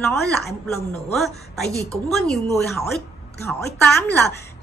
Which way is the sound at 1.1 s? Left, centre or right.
Centre.